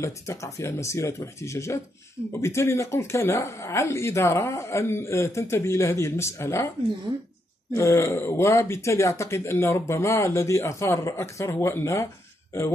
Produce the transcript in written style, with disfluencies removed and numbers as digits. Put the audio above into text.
التي تقع فيها المسيرات والاحتجاجات. وبالتالي نقول كان على الإدارة أن تنتبه إلى هذه المسألة. وبالتالي أعتقد أن ربما الذي أثار أكثر هو أن.